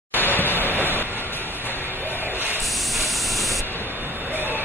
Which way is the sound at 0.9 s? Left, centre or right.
Right.